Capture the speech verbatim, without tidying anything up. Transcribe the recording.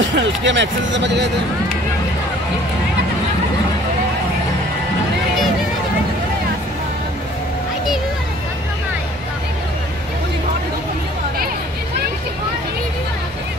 उसके हम एक्शन से समझ गए थे।